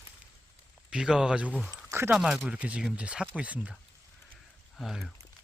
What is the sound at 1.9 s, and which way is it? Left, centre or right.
Speech, right.